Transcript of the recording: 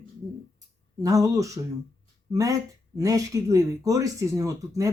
Наголошую, мед не шкідливий, користі з нього тут не.